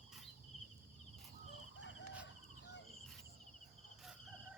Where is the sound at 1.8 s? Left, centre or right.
Left.